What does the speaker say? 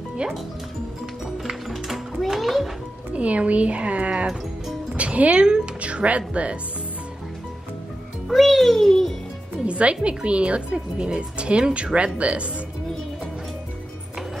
Yep. And we have Tim Treadless. He's like McQueen. He looks like McQueen, but he's Tim Treadless.